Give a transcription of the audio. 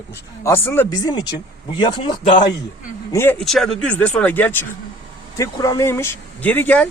Aslında bizim için bu yakınlık daha iyi. Niye? İçeride düz de sonra gel çık. Tek kural neymiş? Geri gel.